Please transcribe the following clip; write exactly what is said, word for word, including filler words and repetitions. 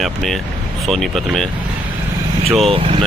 अपने सोनीपत में, जो।